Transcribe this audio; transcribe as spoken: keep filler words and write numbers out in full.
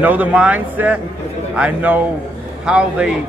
Know the mindset. I know how they